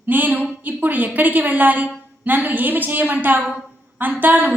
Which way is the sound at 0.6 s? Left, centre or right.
Right.